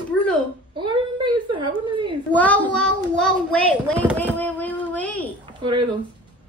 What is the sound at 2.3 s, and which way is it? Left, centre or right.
A child's voice, centre.